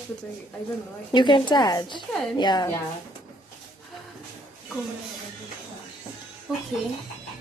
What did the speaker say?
But I don't know. You can touch. I can. Yeah. Yeah. Okay.